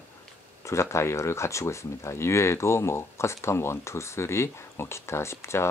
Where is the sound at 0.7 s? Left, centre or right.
Left.